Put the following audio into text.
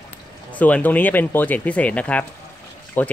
ส่วนตรงนี้จะเป็นโปรเจกต์พิเศษนะครับ